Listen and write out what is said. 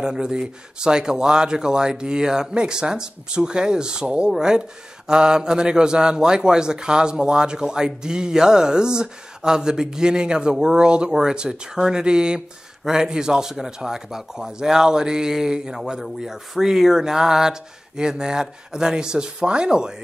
Under the psychological idea. Makes sense. Psuche is soul, right? And then he goes on, likewise, the cosmological ideas of the beginning of the world or its eternity, right? He's also going to talk about causality, you know, whether we are free or not in that. And then he says, finally,